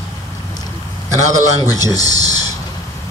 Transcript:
and other languages.